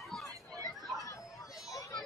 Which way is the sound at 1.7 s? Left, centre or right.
Left.